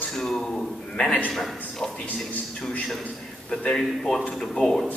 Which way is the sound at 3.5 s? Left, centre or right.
Centre.